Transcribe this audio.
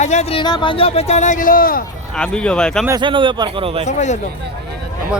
આજે 30ના 5 50 કિલો. આ બીજો ભાઈ, તમે શેનો વેપાર કરો ભાઈ? સમજ.